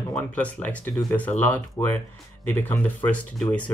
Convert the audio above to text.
And OnePlus likes to do this a lot, where they become the first to do a